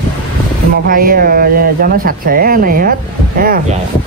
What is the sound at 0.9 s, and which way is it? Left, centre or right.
Speech, right.